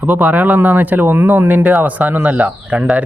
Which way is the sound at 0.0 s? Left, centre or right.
Right.